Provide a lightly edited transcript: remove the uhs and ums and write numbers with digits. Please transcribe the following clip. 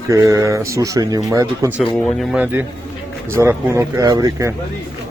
Сушені в меді, консервовані в меді за рахунок Евріки.